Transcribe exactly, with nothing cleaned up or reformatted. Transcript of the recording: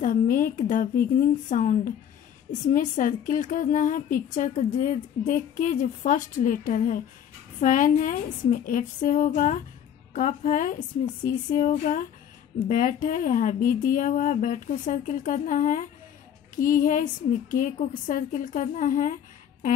The make the beginning sound. इसमें circle करना है पिक्चर को देख के जो फर्स्ट लेटर है। फैन है, इसमें एफ से होगा। कप है, इसमें सी से होगा। बैट है, यहाँ बी दिया हुआ है, बैट को सर्किल करना है। की है, इसमें के को सर्किल करना है।